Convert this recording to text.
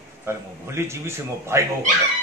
ତାହେଲେ ମୁଁ ଭୁଲିଯିବି ସେ ମୋ ଭାଇ ବୋହୂ ହବ।